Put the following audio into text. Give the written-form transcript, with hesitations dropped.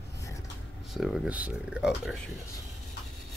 See if we can see her. Oh, there she is.